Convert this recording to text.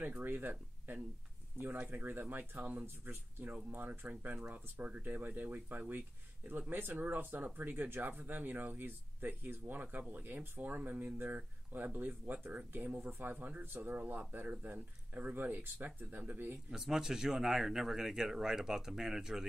Agree that, and you and I can agree that Mike Tomlin's just, monitoring Ben Roethlisberger day by day, week by week. Look, Mason Rudolph's done a pretty good job for them. You know, he's won a couple of games for them. I mean, they're, well, I believe, they're a game over 500, so they're a lot better than everybody expected them to be. As much as you and I are never going to get it right about the manager of the